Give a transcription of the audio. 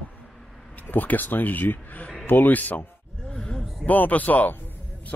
Por questões de poluição. Bom, pessoal,